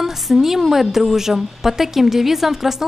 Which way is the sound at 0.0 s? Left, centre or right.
Centre.